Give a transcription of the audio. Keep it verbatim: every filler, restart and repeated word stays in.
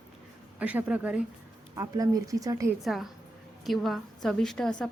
अशा प्रकारे आपला मिरचीचा ठेचा किंवा चविष्ट असा.